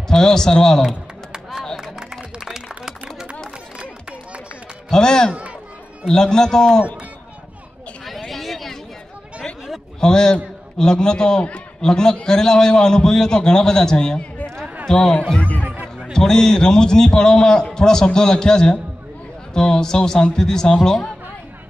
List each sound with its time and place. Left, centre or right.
0.1 s a man's voice: centre
1.8 s a sound: centre
4.9 s a man's voice: centre
8.0 s a sound: centre
9.9 s a man's voice: centre
15.6 s music: right
16.0 s a man's voice: centre